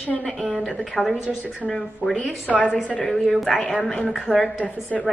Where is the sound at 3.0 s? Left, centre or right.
Centre.